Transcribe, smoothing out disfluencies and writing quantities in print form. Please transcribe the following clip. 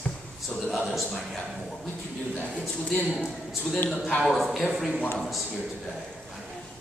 so that others might have more. We can do that. It's within the power of every one of us here today. Right?